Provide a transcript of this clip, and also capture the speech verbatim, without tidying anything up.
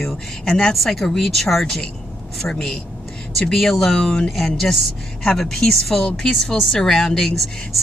And that's like a recharging for me to be alone and just have a peaceful, peaceful surroundings.